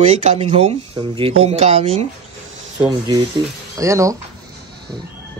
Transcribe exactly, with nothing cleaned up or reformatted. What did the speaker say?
Way, coming home. Som G T. Homecoming. Som G T. Ayan oh.